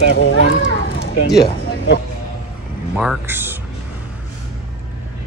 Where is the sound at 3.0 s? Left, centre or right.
Centre.